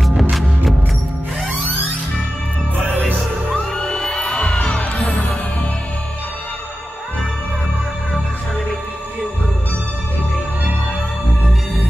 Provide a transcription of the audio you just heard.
Tryna make me feel good, hey baby.